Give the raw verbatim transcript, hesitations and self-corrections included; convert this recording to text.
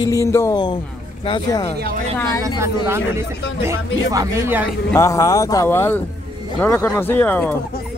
Lindo. Gracias. Mi familia. Ajá, cabal. No lo conocía.